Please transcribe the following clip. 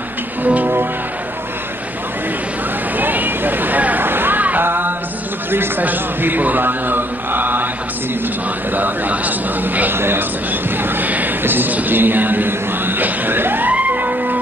This is for three special people that I know. I haven't seen them tonight, but I just know them. They are special people. This is for Jeannie, Andrew, and Ryan.